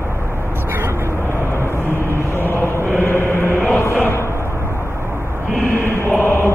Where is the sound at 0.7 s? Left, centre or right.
Right.